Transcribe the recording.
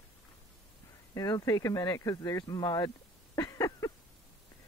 It'll take a minute because there's mud.